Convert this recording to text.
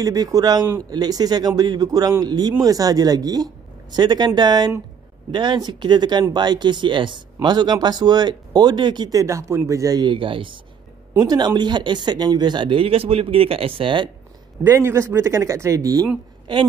Lebih kurang, let's say saya akan beli lebih kurang 5 sahaja lagi. Saya tekan done dan kita tekan buy KCS. Masukkan password, order kita dah pun berjaya, guys. Untuk nak melihat aset yang you guys ada, you guys boleh pergi dekat asset. Then you guys boleh tekan dekat trading and